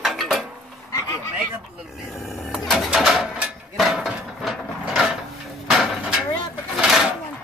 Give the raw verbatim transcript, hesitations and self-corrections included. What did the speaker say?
Yeah, back up a little bit. Get up. Hurry up, because